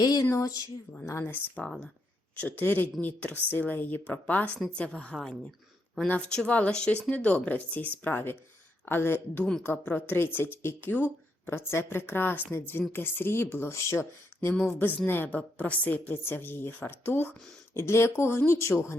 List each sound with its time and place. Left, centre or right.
0.0 s speech: left
0.3 s speech: left
1.2 s a woman's voice: centre
5.1 s speech: centre
6.1 s a woman's voice: centre; by 18.9 s left